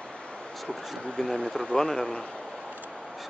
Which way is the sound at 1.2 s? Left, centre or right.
Centre.